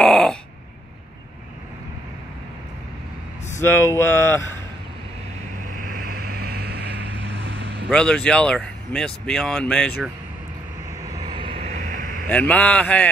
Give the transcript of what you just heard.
Oh. So, brothers, y'all are missed beyond measure. And my hat